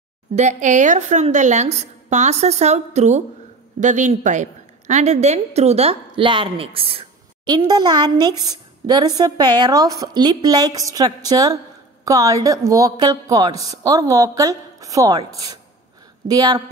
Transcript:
The air from the lungs passes out through the windpipe and then through the larynx. In the larynx, there is a pair of lip-like structure called vocal cords or vocal folds. They are